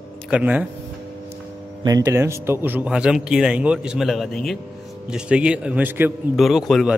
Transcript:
करना है मेंटेनेंस, तो उस वहाँ से हम की लाएंगे और इसमें लगा देंगे, जिससे कि हम इसके डोर को खोल पाते।